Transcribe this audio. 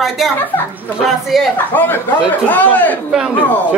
Right there. Come on, see it. Hold it, hold it, hold it. Founding.